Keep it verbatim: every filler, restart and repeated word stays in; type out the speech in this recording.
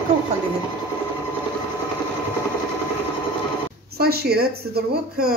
وخليه. صاي شيرات دروك.